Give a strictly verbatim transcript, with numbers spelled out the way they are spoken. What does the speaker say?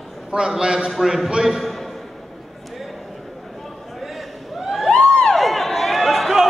Front lat spread, please. Let's go.